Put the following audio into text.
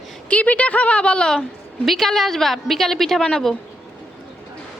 কি পিঠা খাবা বলো? বিকালে আসবা, বিকালে পিঠা বানাবো।